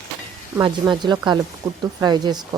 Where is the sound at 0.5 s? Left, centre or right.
Centre.